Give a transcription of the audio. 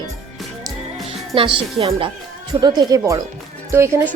নাচ শিখি আমরা, ছোট থেকে বড়। তো এখানে।